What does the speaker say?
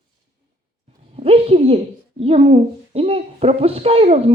Висів йому і не пропускай розмову.